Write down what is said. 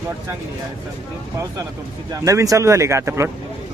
Plot चांगली आहे, पावसाला थोडीशी जाम. नवीन चालू झाले का आता प्लॉट?